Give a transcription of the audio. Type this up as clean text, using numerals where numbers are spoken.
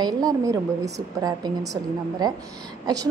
எல்லாருமே ரொம்பவே சூப்பராக இருப்பீங்கன்னு சொல்லி நம்புகிறேன். ஆக்சுவலாக.